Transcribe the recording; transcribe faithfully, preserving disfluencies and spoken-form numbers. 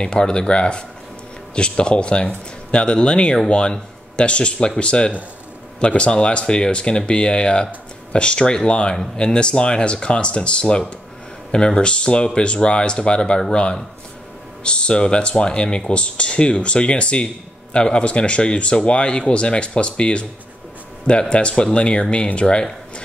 Part of the graph, just the whole thing. Now the linear one, that's just like we said, like we saw in the last video, is gonna be a, uh, a straight line, and this line has a constant slope. Remember, slope is rise divided by run. So that's why m equals two. So you're gonna see, I, I was gonna show you, so y equals mx plus b is, that, that's what linear means, right?